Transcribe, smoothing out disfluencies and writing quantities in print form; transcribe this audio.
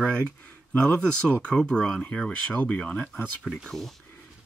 Greg. And I love this little Cobra on here with Shelby on it. That's pretty cool.